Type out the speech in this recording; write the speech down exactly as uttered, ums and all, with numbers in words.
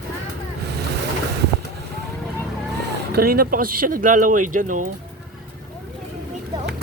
Kanina pa kasi siya naglalaway dyan, oh.